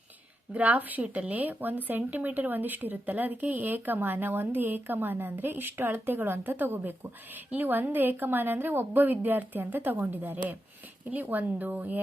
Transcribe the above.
Graph ಶೀಟಲ್ಲಿ 1 centimetre ಒಂದಿಷ್ಟು ಇರುತ್ತಲ್ಲ, ಅದಕ್ಕೆ ಏಕಮಾನ, ಒಂದು ಏಕಮಾನ ಅಂದರೆ ಇಷ್ಟು ಅಳತೆಗಳು ಅಂತ ತಗೋಬೇಕು. ಇಲ್ಲಿ ಒಂದು ಏಕಮಾನ ಅಂದರೆ ಒಬ್ಬ ವಿದ್ಯಾರ್ಥಿ ಅಂತ ತಗೊಂಡಿದ್ದಾರೆ. ಇಲ್ಲಿ 1.